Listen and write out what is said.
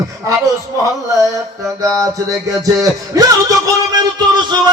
আরশ মহল্লায় একটা গাছ রেখেছে। যখন মৃত্যুর সময়।